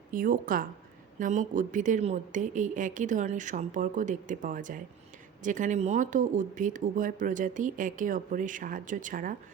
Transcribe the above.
ইউকা নামক উদ্ভিদের মধ্যে এই একই ধরনের সম্পর্ক দেখতে পাওয়া যায়, যেখানে মথ ও উদ্ভিদ উভয় প্রজাতি একে অপরের সাহায্য ছাড়া।